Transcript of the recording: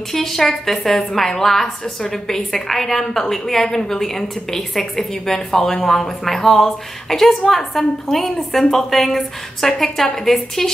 T-shirts. This is my last sort of basic item, but lately I've been really into basics. If you've been following along with my hauls, I just want some plain simple things. So I picked up this